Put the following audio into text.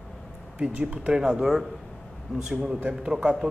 Pedi pro treinador, no segundo tempo, trocar todo.